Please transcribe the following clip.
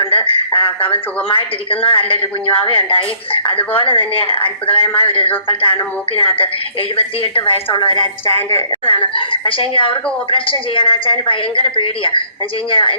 അവൻ സുഖമായിട്ടിരിക്കുന്ന നല്ലൊരു കുഞ്ഞുവാവയുണ്ടായി. അതുപോലെ തന്നെ അത്ഭുതകരമായ ഒരു റിസൾട്ടാണ് മൂക്കിനകത്ത് 78 വയസ്സുള്ള ഒരു അച്ചായന്റെ ആണ്. പക്ഷേ എങ്കിൽ അവർക്ക് ഓപ്പറേഷൻ ചെയ്യാൻ അച്ചായന് ഭയങ്കര പേടിയാ. എന്ന് വെച്ച് കഴിഞ്ഞാൽ.